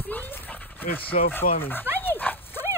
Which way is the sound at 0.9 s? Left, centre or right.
Left.